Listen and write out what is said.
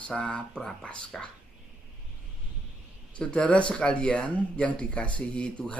Prapaskah. Saudara sekalian yang dikasihi Tuhan.